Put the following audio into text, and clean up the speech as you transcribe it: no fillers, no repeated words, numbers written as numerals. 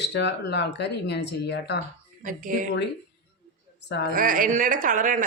ഇഷ്ടമുള്ള ആൾക്കാർ ഇങ്ങനെ ചെയ്യാം കേട്ടോ. അടിപൊളി സാധനം. എണ്ണയുടെ കളർ.